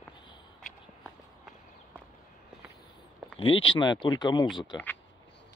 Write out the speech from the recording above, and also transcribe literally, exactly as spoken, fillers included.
Вечная только музыка.